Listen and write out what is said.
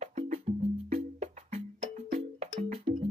(no speech)